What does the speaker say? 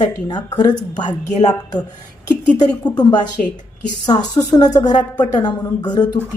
साठी ना खरंच भाग्य लागतं. कितीतरी कुटुंब असे आहेत की सासू सुनाचं घरात पटना म्हणून घरं तुटली.